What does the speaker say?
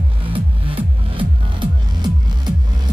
(no speech)